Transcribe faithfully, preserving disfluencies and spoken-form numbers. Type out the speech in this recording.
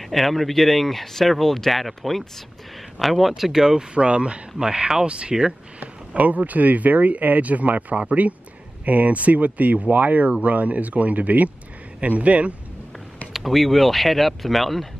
And I'm gonna be getting several data points. I want to go from my house here over to the very edge of my property and see what the wire run is going to be. And then we will head up the mountain.